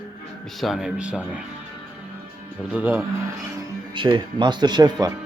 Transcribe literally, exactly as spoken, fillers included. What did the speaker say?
Bir saniye, bir saniye. Burada da şey, MasterChef var.